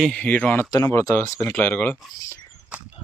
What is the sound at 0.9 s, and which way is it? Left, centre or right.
Speech, left.